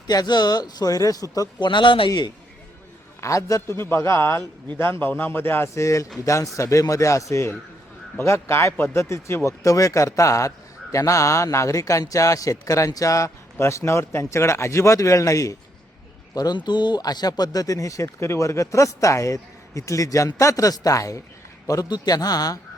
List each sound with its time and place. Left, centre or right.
0.1 s speech: left
1.6 s a man's voice: left
2.0 s speech: left
3.2 s a man's voice: left
16.3 s speech: left
16.6 s speech: left